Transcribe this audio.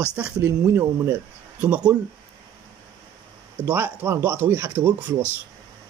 واستغفر للمؤمنين والمؤمنات، ثم قل الدعاء. طبعا الدعاء طويل هكتبه لكم في الوصف.